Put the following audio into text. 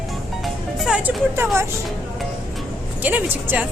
Sadece burada var. Gene mi çıkacaksın?